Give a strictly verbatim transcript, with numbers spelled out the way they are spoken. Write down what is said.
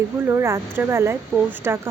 এগুলো রাত্রেবেলায় পোস্ট ডাকা।